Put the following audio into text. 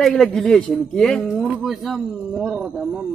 এইগিলা গিলি আহিছে নেকি? মোৰ পইচা মোৰ কথা, মই।